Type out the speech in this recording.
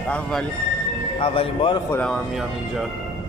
اولین بار خودم هم میام اینجا.